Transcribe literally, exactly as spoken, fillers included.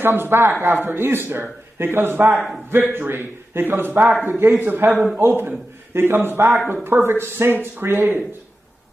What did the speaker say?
Comes back after Easter, he comes back victory. He comes back the gates of heaven open. He comes back with perfect saints created.